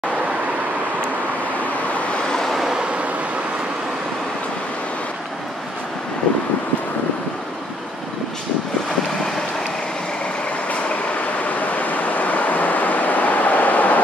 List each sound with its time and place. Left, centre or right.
2.7 s vehicle: right
11.4 s vehicle: left